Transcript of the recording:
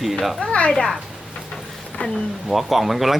แล้ว ก็ถ่ายดาบอัน หัวกล่องมันกำลัง